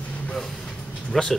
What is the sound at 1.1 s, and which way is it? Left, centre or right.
Speech, centre.